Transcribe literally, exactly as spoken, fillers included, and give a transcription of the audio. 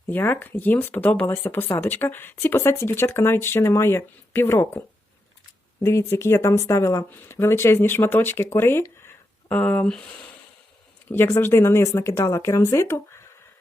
Як їм сподобалася посадочка. Цій посадці, дівчатка, навіть ще немає півроку. Дивіться, які я там ставила величезні шматочки кори. Як завжди, на низ накидала керамзиту.